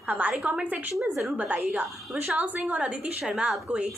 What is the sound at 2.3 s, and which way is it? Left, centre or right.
A woman's voice, right.